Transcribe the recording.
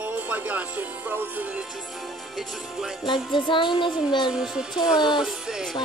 Oh my gosh, it froze and it just went. Like design is in Murder Mystery 2.